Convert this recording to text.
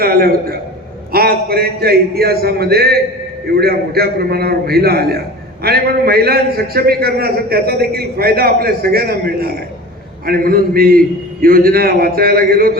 आल्या होत्या. आजपर्यंतच्या इतिहासामध्ये एवढ्या मोठ्या प्रमाणावर महिला आल्या आणि म्हणून महिलां सक्षमीकरणाचा त्याचा देखील फायदा आपल्या सगळ्यांना मिळणार आहे. आणि म्हणून मी योजना वाचायला गेलो.